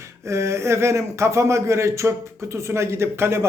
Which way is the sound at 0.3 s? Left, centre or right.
Right.